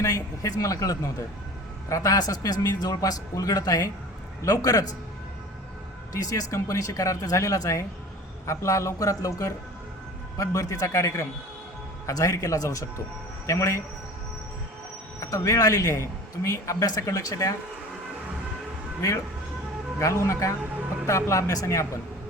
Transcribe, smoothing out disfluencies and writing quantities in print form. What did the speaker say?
नाही हेच मला कळत नव्हतं. तर आता हा सस्पेन्स मी जवळपास उलगडत आहे. लवकरच TCS कंपनीशी करार तर झालेलाच आहे. आपला लवकरात लवकर पदभरतीचा कार्यक्रम हा जाहीर केला जाऊ शकतो. त्यामुळे आता वेळ आलेली आहे, तुम्ही अभ्यासाकडे लक्ष द्या, वेळ घालवू नका, फक्त आपला अभ्यास आणि आपण.